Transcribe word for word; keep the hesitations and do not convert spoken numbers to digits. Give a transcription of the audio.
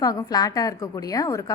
பாகம் ஃப்ளாட்டாக இருக்கக்கூடிய ஒரு.